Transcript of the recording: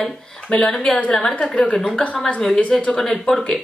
Me lo han enviado desde la marca, creo que nunca jamás me hubiese hecho con él porque